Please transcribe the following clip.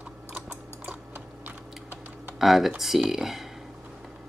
Let's see.